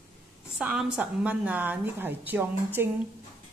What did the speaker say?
35蚊啊！呢個係醬蒸。